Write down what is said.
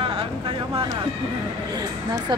Ang kayamanan. Nasa